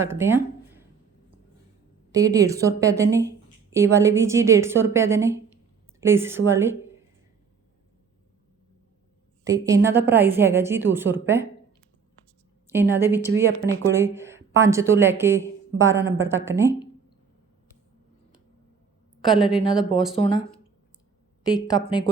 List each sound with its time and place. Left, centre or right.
0.0 s speech: centre
2.1 s a woman's voice: centre
9.5 s a woman's voice: centre
12.6 s a woman's voice: centre
19.2 s a woman's voice: centre
20.1 s speech: centre